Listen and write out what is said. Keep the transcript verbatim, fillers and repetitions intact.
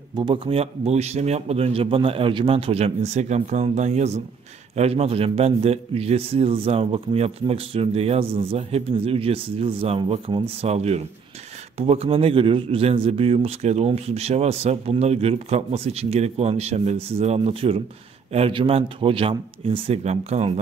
Bu bakımı yap, bu işlemi yapmadan önce bana Ercüment Hocam Instagram kanalından yazın. Ercüment Hocam ben de ücretsiz yıldızname bakımı yaptırmak istiyorum diye yazdığınızda hepinize ücretsiz yıldızname bakımını sağlıyorum. Bu bakımda ne görüyoruz? Üzerinizde büyü, muska ya da olumsuz bir şey varsa bunları görüp kalkması için gerekli olan işlemleri sizlere anlatıyorum. Ercüment Hocam Instagram kanalından.